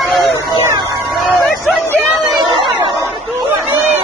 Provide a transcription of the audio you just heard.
Вы что делаете?